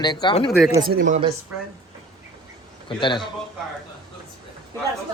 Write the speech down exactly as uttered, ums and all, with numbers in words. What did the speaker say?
Ka? Ano ba tayo classmate yung mga best friend? Punta na.